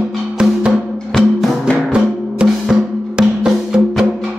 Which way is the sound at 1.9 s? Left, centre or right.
Centre.